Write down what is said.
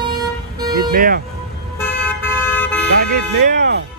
Geht mehr. Da geht mehr.